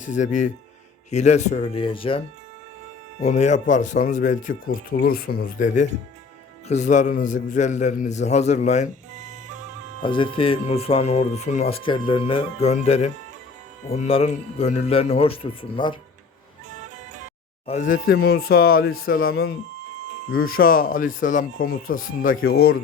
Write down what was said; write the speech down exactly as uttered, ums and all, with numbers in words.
Size bir hile söyleyeceğim. Onu yaparsanız belki kurtulursunuz dedi. Kızlarınızı, güzellerinizi hazırlayın. Hazreti Musa'nın ordusunun askerlerine gönderin. Onların gönüllerini hoş tutsunlar. Hazreti Musa Aleyhisselam'ın Yuşa Aleyhisselam komutasındaki ordu.